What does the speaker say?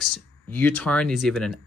U-tone is even an